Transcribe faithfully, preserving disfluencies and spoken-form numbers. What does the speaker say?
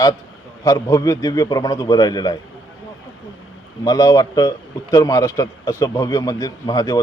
आत फार भव्य दिव्य प्रमाणात उभं राहिलेलं आहे. मला वाटतं उत्तर महाराष्ट्रात असं भव्य मंदिर महादेवाचं.